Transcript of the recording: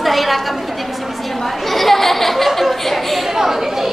Saya rakam kita bising-bising.